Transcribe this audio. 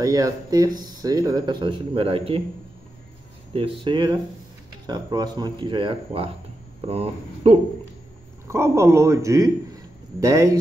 Aí é a terceira, né, pessoal? Deixa eu numerar aqui. Terceira. Essa próxima aqui já é a quarta. Pronto. Qual o valor de 10